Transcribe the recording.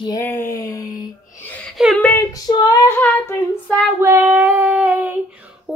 And make sure it happens that way.